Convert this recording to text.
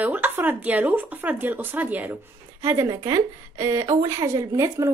والافراد ديالو والافراد ديال الأسرة ديالو. هذا ما كان. أول حاجة البنات، من.